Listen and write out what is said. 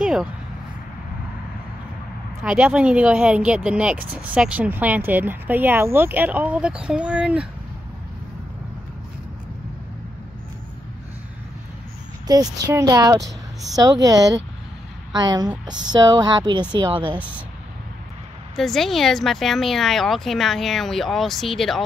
Too. I definitely need to go ahead and get the next section planted. But yeah, look at all the corn. This turned out so good. I am so happy to see all this. The zinnias, my family and I all came out here and we all seeded all